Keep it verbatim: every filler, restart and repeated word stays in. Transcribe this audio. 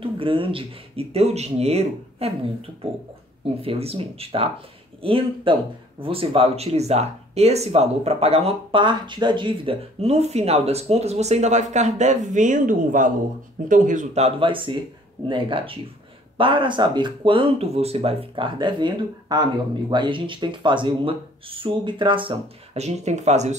Grande e teu dinheiro é muito pouco, infelizmente, tá? Então, você vai utilizar esse valor para pagar uma parte da dívida. No final das contas, você ainda vai ficar devendo um valor. Então, o resultado vai ser negativo. Para saber quanto você vai ficar devendo, ah, meu amigo, aí a gente tem que fazer uma subtração. A gente tem que fazer o